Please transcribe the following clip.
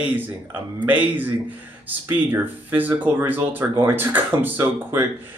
Amazing, amazing speed. Your physical results are going to come so quick.